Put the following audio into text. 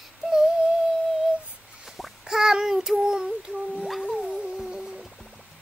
Please come to me.